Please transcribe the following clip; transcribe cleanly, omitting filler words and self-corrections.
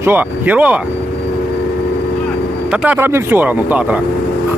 Что, херово? Да Татра мне все равно, Татра.